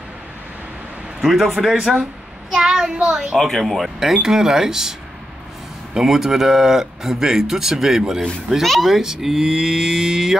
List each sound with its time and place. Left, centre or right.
1.2 s speech: centre
3.3 s speech: centre
4.0 s speech: centre
5.9 s speech: centre
8.0 s speech: centre
8.6 s speech: centre